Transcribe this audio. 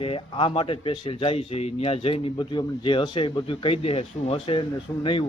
કે આ માટે જ સ્પેશિયલ જાય છે. ત્યાં જઈને બધું અમને જે હશે એ બધું કહી દે, શું હશે ને શું નહીં.